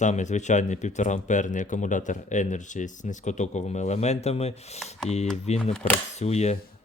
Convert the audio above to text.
Саме звичайний 1,5 амперний акумулятор Energy з низькотоковими елементами, і він працює.